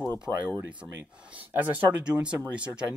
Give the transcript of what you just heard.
Were a priority for me. As I started doing some research, I